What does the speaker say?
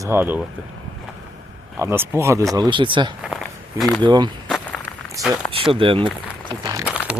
Згадувати. А на спогади залишиться відео. Це щоденник. Тут.